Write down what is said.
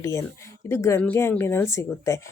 ಇದು ಗ್ರಂಥಿಗೆ ಅಂಗಡಿನಲ್ಲಿ ಸಿಗುತ್ತೆ.